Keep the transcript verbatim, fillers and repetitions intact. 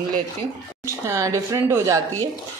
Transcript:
लेती हूँ, डिफरेंट हो जाती है।